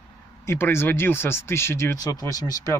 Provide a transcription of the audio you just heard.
И производился с 1985.